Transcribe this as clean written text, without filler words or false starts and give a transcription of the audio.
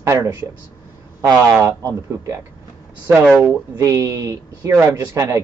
I don't know ships on the poop deck. So here I'm just kind of